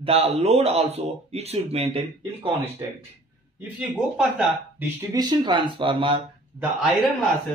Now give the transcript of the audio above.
The load also it should maintain in constant. If you go for the distribution transformer, the iron losses.